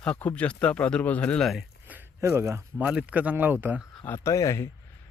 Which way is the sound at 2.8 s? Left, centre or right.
Centre.